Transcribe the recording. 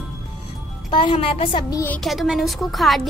पर हमारे पास अभी एक है तो मैंने उसको उखाड़ दिया।